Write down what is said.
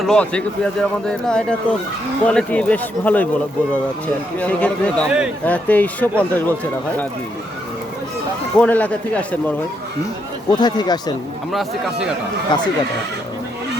Loss এই পেঁয়াজের আমাদের। না, এটা তো কোয়ালিটি বেশ ভালোই বোঝা যাচ্ছে আর কি। সেক্ষেত্রে 2350 বলছে না ভাই? হ্যাঁ, জি। কোন এলাকা থেকে আসছেন বড় ভাই? কোথায় থেকে আসছেন? আমরা আসছি কাশিঘাটা। কাশিঘাটা।